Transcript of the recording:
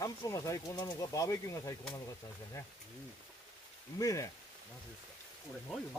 キャンプが最高なのかバーベキューが最高なのかって話だよね。うめえね。マジですか。これうまいよ。